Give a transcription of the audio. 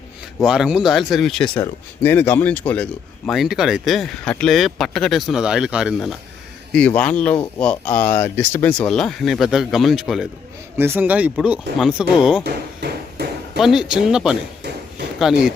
వారం ముందు oil service చేశారు, నేను గమనించుకోలేదు. మా ఇంటికాడైతే అట్లే పట్టకట్టేస్తున్నది ఆయిల్ కారిందన్న. ఈ వానలో ఆ డిస్టర్బెన్స్ వల్ల నేను పెద్దగా గమనించుకోలేదు. నిజంగా ఇప్పుడు మనసుకు పని చిన్న పని, కానీ.